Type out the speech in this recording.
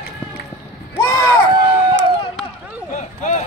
What?